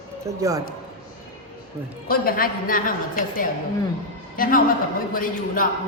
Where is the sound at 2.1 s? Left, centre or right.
Left.